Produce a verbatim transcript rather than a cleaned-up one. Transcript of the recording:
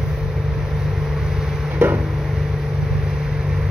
(no speech)